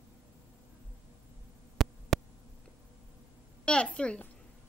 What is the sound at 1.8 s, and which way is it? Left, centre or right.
Hum, centre.